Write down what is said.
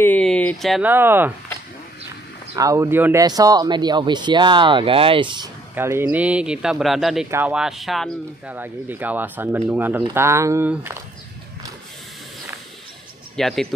Channel Audio Ndeso Media Official, guys. Kali ini kita berada di kawasan, kita lagi di kawasan Bendungan Rentang Jati.